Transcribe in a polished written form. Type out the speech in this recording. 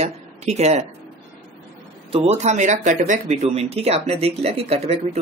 ठीक है, तो वो था मेरा कटबैक बिटुमिन। ठीक है, आपने देख लिया कि कटबैक